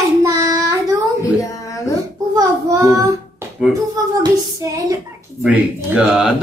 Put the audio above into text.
Bernardo. Obrigado. Por favor. Por favor, Guicélio. Obrigado.